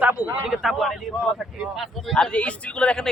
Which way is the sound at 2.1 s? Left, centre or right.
Centre.